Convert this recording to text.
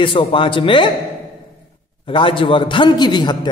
605 में राज्यवर्धन की भी हत्या।